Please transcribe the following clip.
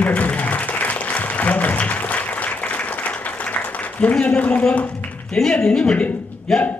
Any other number? Any other, anybody? Yeah.